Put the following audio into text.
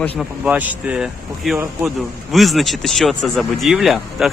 Можна побачити по QR-коду, визначити, що це за будівля. Так.